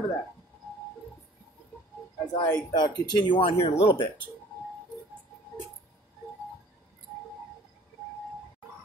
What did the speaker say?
That as I continue on here in a little bit.